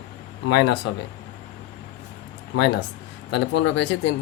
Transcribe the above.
Minus হবে, minus. তাহলে 15 পেয়েছি, 3।